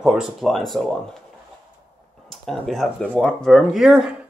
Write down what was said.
Power supply and so on. And we have the worm gear.